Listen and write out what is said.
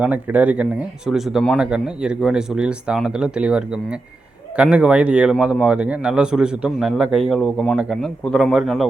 கிடாரி கண்ணுங்க. சுழி சுத்தமான கண்ணு, இருக்க வேண்டிய சுழியில் ஸ்தானத்தில் தெளிவாக இருக்குங்க. கண்ணுக்கு வயது 7 மாதம் ஆகுதுங்க. நல்ல சுழி சுத்தம், நல்ல கைகால் ஊக்கமான கண்ணு, குதிரை மாதிரி நல்லா.